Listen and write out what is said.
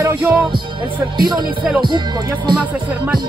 Pero yo el sentido ni se lo busco y eso me hace ser más.